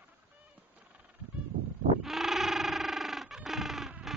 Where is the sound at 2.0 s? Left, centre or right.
Centre.